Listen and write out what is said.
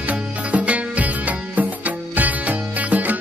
(no speech)